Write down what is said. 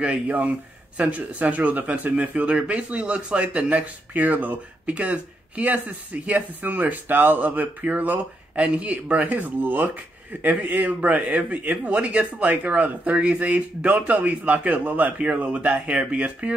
Young central defensive midfielder. It basically looks like the next Pirlo because he has a similar style of a Pirlo, and his look. If when he gets like around the 30s age, don't tell me he's not gonna look like Pirlo with that hair, because